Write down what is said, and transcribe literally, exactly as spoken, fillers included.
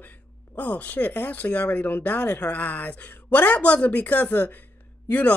Oh shit, Ashley already done dotted her eyes. Well, that wasn't because of, you know,